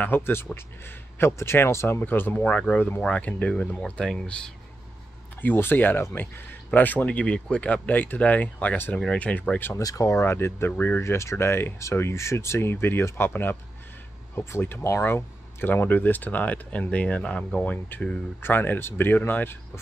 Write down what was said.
I hope this will help the channel some, because the more I grow, the more I can do and the more things you will see out of me. But I just wanted to give you a quick update today. Like I said, I'm going to change brakes on this car. I did the rears yesterday, so you should see videos popping up hopefully tomorrow, because I want to do this tonight, and then I'm going to try and edit some video tonight.